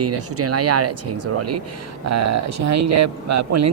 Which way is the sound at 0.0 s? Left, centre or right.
Right.